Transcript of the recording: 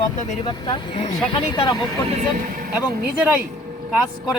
বেড়িবাঁধটা সেখানেই তারা মুখ করতেছেন এবং নিজেরাই কাজ করে।